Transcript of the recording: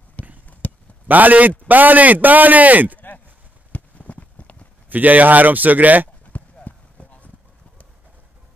Bálint! Bálint! Bálint! Figyelj a háromszögre!